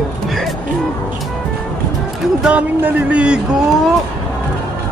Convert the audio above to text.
Ang daming naliligo.